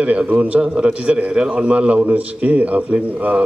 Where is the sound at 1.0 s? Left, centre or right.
Right.